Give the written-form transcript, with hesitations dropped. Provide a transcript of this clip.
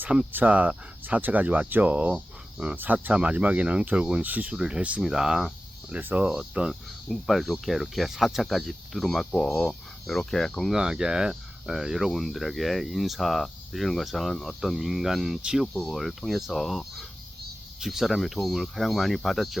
3차, 4차까지 왔죠. 4차 마지막에는 결국은 시술을 했습니다. 그래서 어떤 운빨 좋게 이렇게 4차까지 두드려 맞고 이렇게 건강하게 여러분들에게 인사드리는 것은 어떤 민간 치유법을 통해서 집사람의 도움을 가장 많이 받았죠.